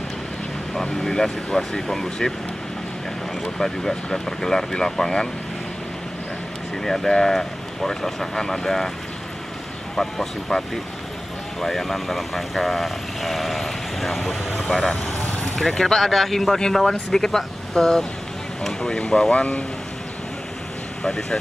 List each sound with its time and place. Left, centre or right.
0.7 s speech: centre
3.4 s speech: centre
6.8 s speech: centre
9.9 s speech: centre
19.3 s speech: left
21.0 s speech: centre